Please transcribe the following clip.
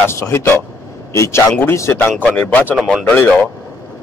ସହିତ ଏହି ଚାଙ୍ଗୁଡ଼ି ସେ ତାଙ୍କ ନିର୍ବାଚନ ମଣ୍ଡଳୀର।